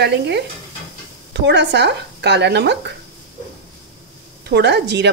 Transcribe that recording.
डालेंगे थोड़ा सा काला नमक, थोड़ा जीरा।